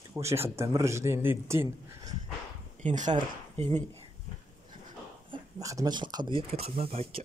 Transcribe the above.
كلشي خدام، الرجلين، اليدين، انخار، ايمي. ما خدماتش القضية كتخدمها بهكا.